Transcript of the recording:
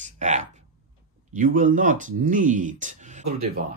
App. You will not need other device.